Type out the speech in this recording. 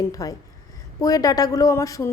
হয়। পুঁইয়ের ডাঁটাগুলো আমার সুন্দর।